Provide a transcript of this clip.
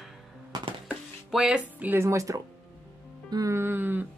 Pues les muestro.